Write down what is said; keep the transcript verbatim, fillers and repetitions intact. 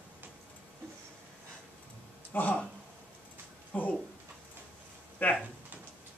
Aha. Oh. That.